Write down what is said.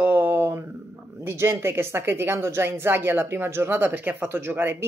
Di gente che sta criticando già Inzaghi alla prima giornata perché ha fatto giocare.